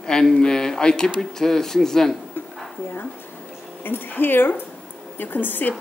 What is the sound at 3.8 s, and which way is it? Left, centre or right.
A woman's voice, left.